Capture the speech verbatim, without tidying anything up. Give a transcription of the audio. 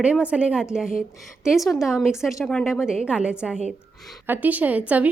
खडे मसाले घातले आहेत, ते सुद्धा मिक्सरच्या भांड्यामध्ये घालायचे आहेत. अतिशय चविष्ट.